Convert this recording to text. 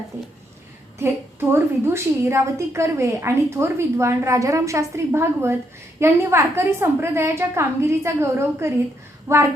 जाते. थोर विदुषी इरावती कर्वे आणि थोर विद्वान राजाराम शास्त्री भागवत यांनी वारकरी संप्रदायाच्या कामगिरीचा गौरव करीत.